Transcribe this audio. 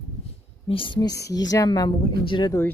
Mis mis yiyeceğim ben bugün incire doyacağım.